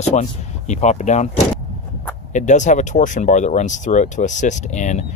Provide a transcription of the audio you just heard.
This one, you pop it down. It does have a torsion bar that runs through it to assist in